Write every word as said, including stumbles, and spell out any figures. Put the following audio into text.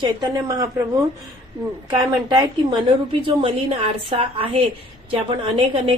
चैतन्य महाप्रभू काय म्हणतायत की मनरूपी जो मलिन आरसा आहे, जे आपण अनेक अनेक.